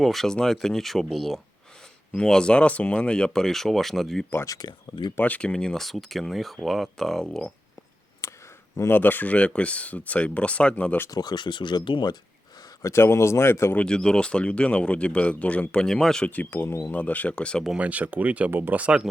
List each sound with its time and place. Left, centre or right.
0.0 s speech: centre
4.4 s speech: left
5.1 s speech: left; by 7.4 s centre
8.2 s a sound: left
8.9 s speech: left
11.1 s speech: left
12.8 s speech: left
13.7 s speech: centre
15.9 s speech: centre
16.2 s speech: left
16.5 s speech: left
16.9 s speech: left
17.7 s speech: right